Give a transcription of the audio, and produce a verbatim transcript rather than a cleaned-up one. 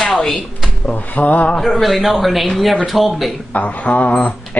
Sally. Uh-huh. I don't really know her name. You never told me. Uh-huh.